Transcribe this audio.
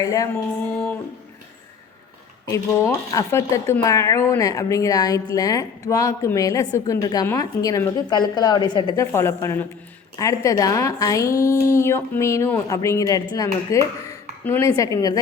தஅலமூன். இப்போது அஃபத்தத்து மஊன அப்படிங்கிற ஆயத்தில் துவாக்கு மேலே சுக்குன்னு இருக்காமா, இங்கே நமக்கு கல்கலாவுடைய சட்டத்தை ஃபாலோ பண்ணணும். அடுத்ததாக ஐயோ மீனு அப்படிங்கிற இடத்துல நமக்கு நூனை செகண்ட்ங்கிறத.